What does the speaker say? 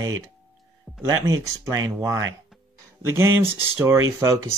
Let me explain why. The game's story focuses